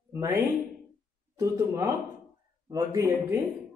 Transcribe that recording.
My, தூத்து mop, வக்கு egg.